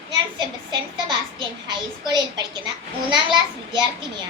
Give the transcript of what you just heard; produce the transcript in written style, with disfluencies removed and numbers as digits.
ഞാൻ saint Sebastian ഹൈസ്കൂളിൽ പഠിക്കുന്ന മൂന്നാം ക്ലാസ് വിദ്യാർത്ഥിനിയാണ്.